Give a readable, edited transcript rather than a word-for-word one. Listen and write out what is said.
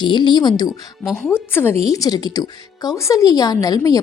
ಒಂದು ಮಹೋತ್ಸವವೇ ಜರುಗಿತು. ಕೌಸಲ್ಯೆಯ ನಲ್ಮೆಯ.